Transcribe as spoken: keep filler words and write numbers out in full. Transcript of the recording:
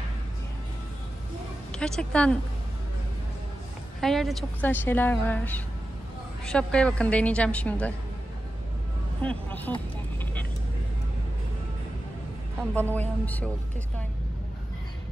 Gerçekten her yerde çok güzel şeyler var. Şu şapkaya bakın, deneyeceğim şimdi. Tam bana uyan bir şey oldu. Keşke aynı.